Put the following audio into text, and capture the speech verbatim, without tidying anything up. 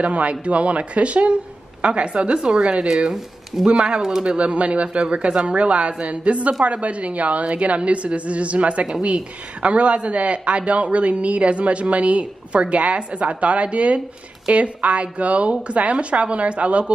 I'm like, do I want a cushion? Okay, so this is what we're gonna do. We might have a little bit of money left over because I'm realizing this is a part of budgeting, y'all. And again, I'm new to this. This is just my second week. I'm realizing that I don't really need as much money for gas as I thought I did. If I go, because I am a travel nurse, I local.